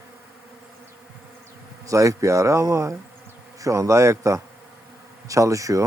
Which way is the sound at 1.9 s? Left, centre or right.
Right.